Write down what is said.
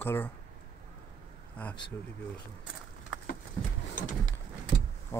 Colour, absolutely beautiful.